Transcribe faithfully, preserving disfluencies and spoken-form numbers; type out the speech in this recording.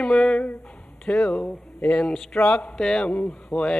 To instruct them well.